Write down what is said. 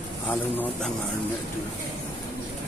အားလုံးသောသံဃာတော်နဲ့အတူ။